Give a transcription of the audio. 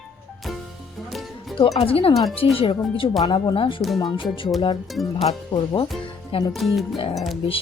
তো আজকে না ভাবছি সেরকম কিছু বানাবো না, শুধু মাংসের ঝোল আর ভাত করব, কেন কি বেশি।